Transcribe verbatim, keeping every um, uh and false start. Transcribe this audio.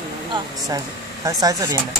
哦，塞，它塞这边的。